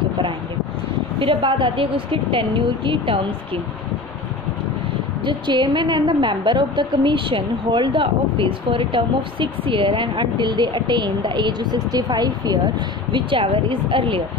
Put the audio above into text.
ऊपर आएंगे। फिर अब बात आती है उसकी टेन्योर की टर्म्स की। जो chairman and the member of the commission hold the office for a term of 6 year and until they attain the age of 65 year, whichever is earlier.